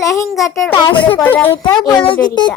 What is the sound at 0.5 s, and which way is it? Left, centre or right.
A child's voice, centre.